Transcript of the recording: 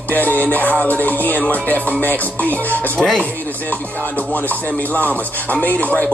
Dead in that Holiday Inn, learned that from Max B. That's why the haters envy kinda wanna send me llamas. I made it right.